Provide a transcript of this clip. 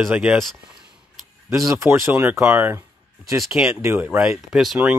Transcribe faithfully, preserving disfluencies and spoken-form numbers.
I guess. This is a four-cylinder car. Just can't do it, right? The piston ring.